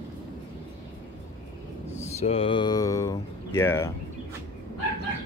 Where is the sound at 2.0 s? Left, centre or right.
Left.